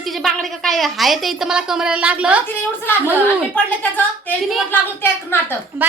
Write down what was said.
तिचे बांगडे का काय आहे ते इथं मला कमरेला लागलं. तिला एवढंच लागलं म्हणून. आणि मी पडले त्याचं ते लागलं ते एक नाटक.